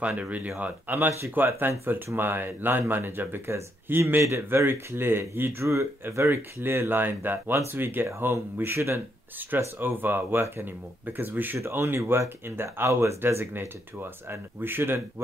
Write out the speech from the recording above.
Find it really hard. I'm actually quite thankful to my line manager because he made it very clear. He drew a very clear line that once we get home, we shouldn't stress over work anymore, because we should only work in the hours designated to us and we shouldn't